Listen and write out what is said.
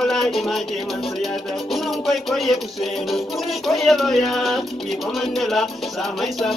La imaje mansayata kunun koy koye Usenu kunun koye loya mi ko Mandela samai sa.